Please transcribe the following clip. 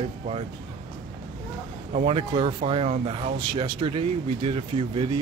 But I want to clarify on the house yesterday. We did a few videos.